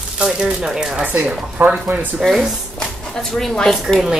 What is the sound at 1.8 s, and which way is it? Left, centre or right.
Speech, right.